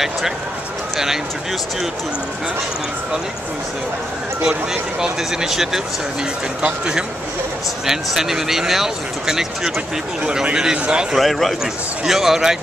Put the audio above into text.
Right track. And I introduced you to my colleague who is coordinating all these initiatives, and you can talk to him and send him an email to connect you to people who are already involved. Could I write you? You are right.